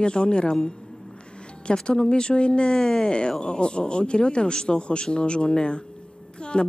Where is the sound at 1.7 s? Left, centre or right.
Left.